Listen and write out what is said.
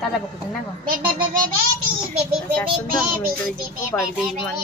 ତାଲା ପକଉଛନ୍ତି ନା କ'ଣ? ସେ ଆସନ୍ତୁ, ଆମେ ଭିତରେ ଯିବୁ, ବାଡ଼ି ଯିବୁ।